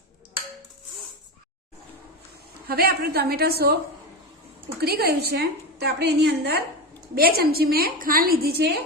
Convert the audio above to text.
હવે આપણું tomato soup ઉકળી ગયું છે, તો આપણે એની અંદર 2 ચમચી મેં ખાંડ લીધી છે.